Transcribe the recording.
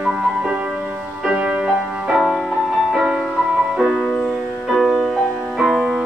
(no speech)